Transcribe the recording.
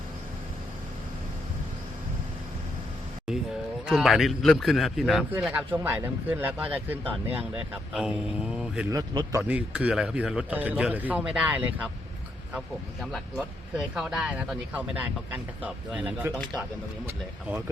โอ้ ช่วงบ่ายนี้เริ่มขึ้นนะครับพี่ เริ่ม น้ำ ขึ้นแล้วครับช่วงบ่ายเริ่มขึ้นแล้วก็จะขึ้นต่อเนื่องด้วยครับอ๋อ ตอนนี้ เห็นรถจอดนี่คืออะไรครับพี่รถจอดกันเยอะเลยพี่ เข้าไม่ได้เลยครับ ครับผมกำลังรถเคยเข้าได้นะ ตอนนี้เข้าไม่ได้เขากั้นกระสอบด้วย แล้วก็ต้องจอดกันตรงนี้หมดเลยครับ อ๋อ。